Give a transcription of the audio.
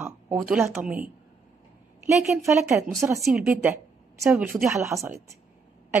وبتقولها طمني، لكن فلك كانت مصرة تسيب البيت ده بسبب الفضيحة اللي حصلت.